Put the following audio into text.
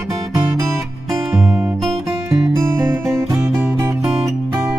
(no speech)